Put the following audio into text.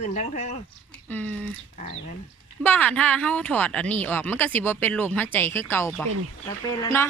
ขึ้นทั้งเทิง อืม ปลายมัน บ่หันถ้าเฮาถอดอันนี้ออกมันก็สิบ่เป็นรูปหัวใจคือเก่าบ่ เป็นก็เป็นแล้ว เนาะ